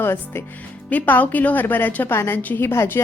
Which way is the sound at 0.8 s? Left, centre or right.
Left.